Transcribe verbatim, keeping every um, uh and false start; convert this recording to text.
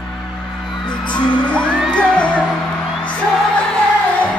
네 두근거.